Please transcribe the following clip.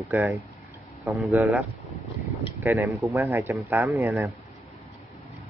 Ok, không gơ lắc. Cây này em cũng bán 280 nha anh em.